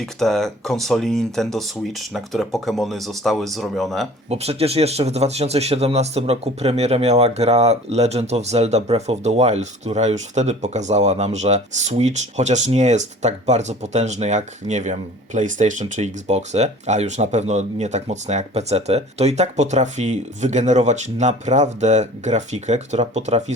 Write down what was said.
Stricte konsoli Nintendo Switch, na które Pokémony zostały zrobione. Bo przecież jeszcze w 2017 roku premierę miała gra Legend of Zelda Breath of the Wild, która już wtedy pokazała nam, że Switch, chociaż nie jest tak bardzo potężny jak, nie wiem, PlayStation czy Xboxy, a już na pewno nie tak mocne jak PC-ty, to i tak potrafi wygenerować naprawdę grafikę, która potrafi